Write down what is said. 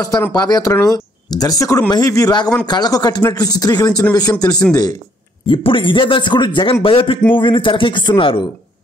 దేవస్థానం పాదయాత్రను దర్శకుడు మహి వి రాఘవన్ కళ్లకు కట్టినట్లు చిత్రీకరించిన విషయం తెలిసిందే. ఇప్పుడు ఇదే దర్శకుడు జగన్ బయోపిక్ మూవీని తెరకెక్కిస్తున్నారు.